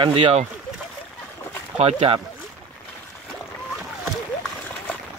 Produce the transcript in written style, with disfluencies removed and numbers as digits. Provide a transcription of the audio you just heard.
อันเดียว คอยจับ